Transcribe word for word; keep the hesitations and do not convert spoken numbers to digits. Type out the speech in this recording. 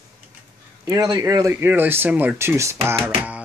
Eerily, eerily, eerily similar to Spyro.